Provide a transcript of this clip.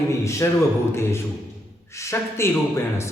સર્વભૂતેષુ શક્તિરૂપેણ.